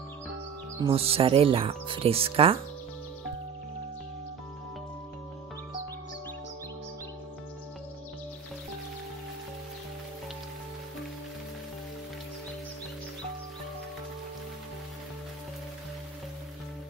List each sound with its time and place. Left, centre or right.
0.7 s speech: centre